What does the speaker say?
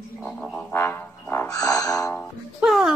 Wow.